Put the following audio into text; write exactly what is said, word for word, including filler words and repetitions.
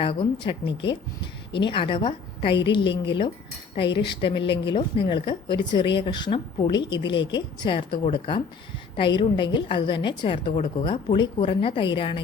ആകും ചട്നിക്ക്. ഇനി അഥവാ തൈരില്ലെങ്കിലോ തൈര് ഇഷ്ടമില്ലെങ്കിലോ നിങ്ങൾക്ക് ഒരു ചെറിയ കഷ്ണം പുളി ഇതിലേക്ക് ചേർത്ത് കൊടുക്കാം. തൈരുണ്ടെങ്കിൽ അത് തന്നെ ചേർത്ത് കൊടുക്കുക. പുളി കുറഞ്ഞ തൈരാണെങ്കിൽ.